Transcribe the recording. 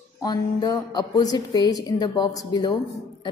On the opposite page in the box below.